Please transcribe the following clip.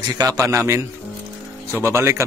Sikapan namin. So babalik kami.